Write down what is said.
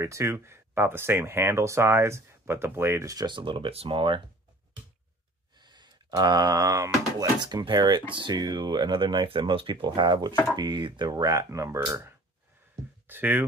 2, about the same handle size, but the blade is just a little bit smaller. Let's compare it to another knife that most people have, which would be the Rat number 2.